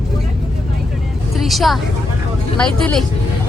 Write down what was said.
Trisha, Maithili.